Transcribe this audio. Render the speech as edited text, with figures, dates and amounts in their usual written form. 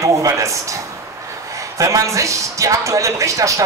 Überlässt. Wenn man sich die aktuelle Berichterstattung